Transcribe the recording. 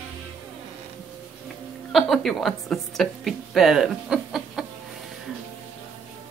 All he wants is to be petted.